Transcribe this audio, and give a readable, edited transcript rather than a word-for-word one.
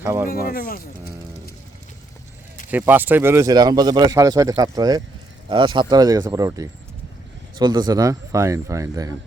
খাবার মাছ। সেই 5টায় বেরোয়েছে, এখন বাজে প্রায় 6:30, 7টা, 7টা বেজে গেছে মোটামুটি। চলতেছে না? ফাইন ফাইন, দেখেন।